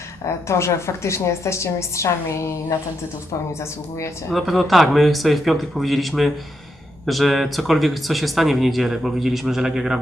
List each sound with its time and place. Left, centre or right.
0.4 s a woman's voice: left
4.3 s speech: centre